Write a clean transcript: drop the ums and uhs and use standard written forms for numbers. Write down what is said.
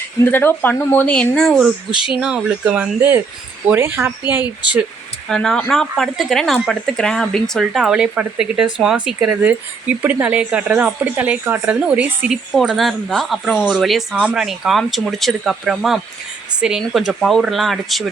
இந்த தடவை பண்ணும்போது என்ன ஒரு குஷினா அவளுக்கு வந்து ஒரே ஹாப்பி ஆயிடுச்சு. நான் படுத்துக்கிறேன், நான் படுத்துக்கிறேன் அப்படின்னு சொல்லிட்டு அவளே படுத்துக்கிட்டு சுவாசிக்கிறது, இப்படி தலையை காட்டுறது, அப்படி தலையை காட்டுறதுன்னு ஒரே சிரிப்போடு தான் இருந்தாள். அப்புறம் ஒரு வழியாக சாம்பிராணியை காமிச்சு முடிச்சதுக்கப்புறமா சரின்னு கொஞ்சம் பவுடர்லாம் அடிச்சு.